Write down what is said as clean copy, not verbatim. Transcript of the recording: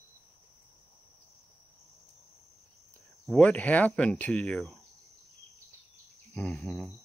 What happened to you? Mm-hmm.